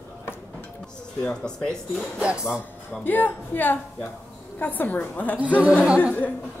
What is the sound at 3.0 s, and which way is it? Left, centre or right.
Speech, left.